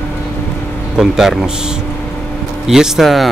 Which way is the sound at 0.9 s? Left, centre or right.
Centre.